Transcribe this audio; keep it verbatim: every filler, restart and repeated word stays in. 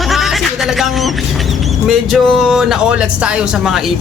Mga kasi talagang medyo naolats tayo sa mga.